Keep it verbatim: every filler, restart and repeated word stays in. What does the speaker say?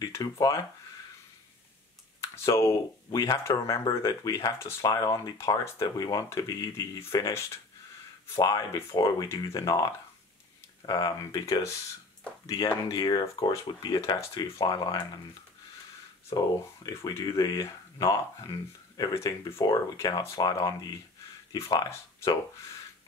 The tube fly. So we have to remember that we have to slide on the parts that we want to be the finished fly before we do the knot, um, because the end here of course would be attached to your fly line, and so if we do the knot and everything before, we cannot slide on the, the flies. So.